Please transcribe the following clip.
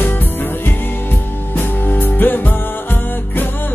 נעים במעגלים.